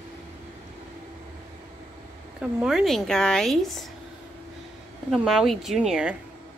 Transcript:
Good morning, guys. Little Maui Jr.